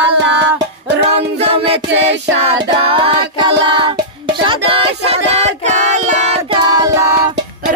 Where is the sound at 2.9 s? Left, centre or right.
Centre.